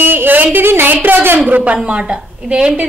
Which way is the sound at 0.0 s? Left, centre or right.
Right.